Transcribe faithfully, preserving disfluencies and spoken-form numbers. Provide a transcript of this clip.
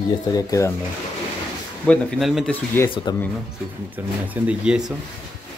Ya estaría quedando. Bueno, finalmente su yeso también, ¿no? Su terminación de yeso.